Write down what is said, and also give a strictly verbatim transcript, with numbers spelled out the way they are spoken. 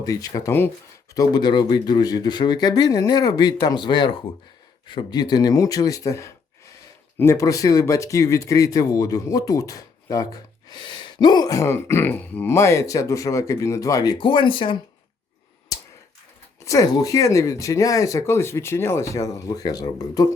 Водичка. Тому, хто буде робити, друзі, душові кабіни, не робіть там зверху, щоб діти не мучились та не просили батьків відкрити воду. Отут. Так. Ну, має ця душова кабіна два віконця. Це глухе, не відчиняється. Колись відчинялося, я глухе зробив. Тут.